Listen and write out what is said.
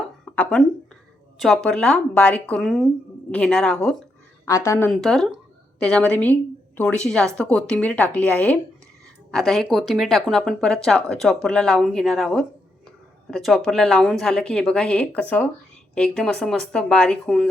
आपण चॉपरला बारीक करून घेणार आहोत. आता नंतर त्याच्यामध्ये मी थोडीशी जास्त कोथिंबीर टाकली आहे. आता हे कोथिंबीर टाकून आपण परत चॉपरला लावून घेणार आहोत. आता चॉपरला लावून झालं की हे बघा, हे कसं एकदम असं मस्त बारीक होऊन.